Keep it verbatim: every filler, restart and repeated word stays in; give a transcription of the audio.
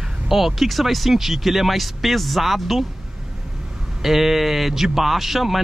Ó, o que que você vai sentir? Que ele é mais pesado é, de baixa, mas